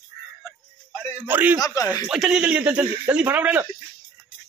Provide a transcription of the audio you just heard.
अरे जल्दी जल्दी जल्दी जल्दी जल्दी फटाफट है ना।